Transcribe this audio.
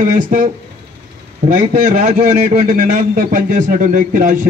వేస్తూ రైతే రాజు అనేటువంటి నినాదంతో పనిచేసినటువంటి వ్యక్తి రాజశేఖర్.